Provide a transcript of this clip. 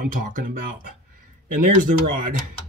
I'm talking about. And there's the rod.